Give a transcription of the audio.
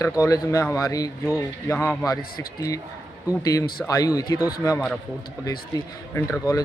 Inter college में हमारी जो यहाँ हमारी 62 टीम्स आई हुई थी, तो उसमें हमारा फोर्थ प्लेस थी इंटर कॉलेज।